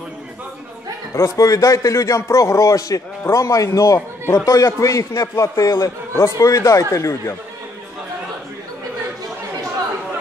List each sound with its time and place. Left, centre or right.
1.1 s a man's voice: left